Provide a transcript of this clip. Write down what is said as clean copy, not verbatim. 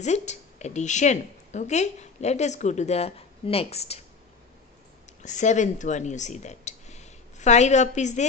Is it addition? Okay, let us go to the next. Seventh one, you see that 5 up is there.